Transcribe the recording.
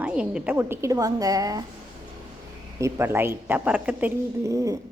என்கிட்ட ஒட்டிக்கிடுவாங்க. இப்போ லைட்டாக பறக்க தெரியுது.